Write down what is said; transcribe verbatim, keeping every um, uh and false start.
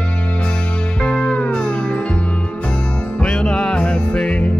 When I think.